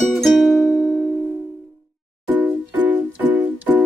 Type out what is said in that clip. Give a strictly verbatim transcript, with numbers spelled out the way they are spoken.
(no speech)